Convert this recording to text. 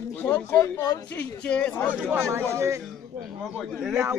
Kó ó sì ṣe kó túbọ̀ máa ṣe. Ìyàwó.